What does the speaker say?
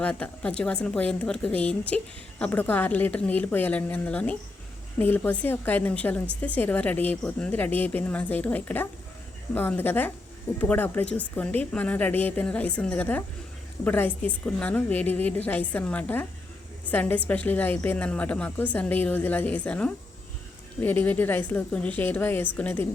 తర్వాత పచ్చివాసన పోయేంత వరకు వేయించి అప్పుడు ఒక 6 లీటర్ నీళ్ళు పోయాలండి. అందులోని నీళ్ళు పోసి ఒక 5 నిమిషాలు ఉంచితే షేర్వా రెడీ అయిపోతుంది. రెడీ అయిపోయింది మన షేర్వా. ఇక్కడ బాగుంది కదా. ఉప్పు కూడా అప్పుడే చూసుకోండి. మనం రెడీ అయిపోయిన రైస్ ఉంది కదా, ఇప్పుడు రైస్ తీసుకున్నాను. వేడి వేడి రైస్ అనమాట. సండే స్పెషల్ ఇలా అయిపోయింది అనమాట మాకు. సండే ఈరోజు ఇలా చేశాను. వేడి వేడి రైస్లో కొంచెం షేర్వా వేసుకుని తింటే.